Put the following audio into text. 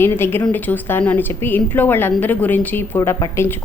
నేను దగ్గరుండి చూస్తాను అని చెప్పి ఇంట్లో వాళ్ళందరి గురించి కూడా పట్టించుకో.